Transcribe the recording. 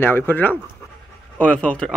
Now we put it on. Oil filter.